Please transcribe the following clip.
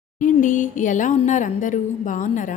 అండి, ఎలా ఉన్నారు అందరూ? బాగున్నారా?